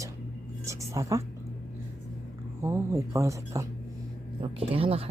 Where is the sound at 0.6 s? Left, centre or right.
Centre.